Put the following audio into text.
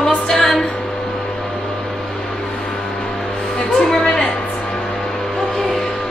Almost done. We have 2 more minutes. Okay.